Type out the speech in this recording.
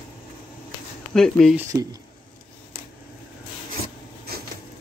Let me see.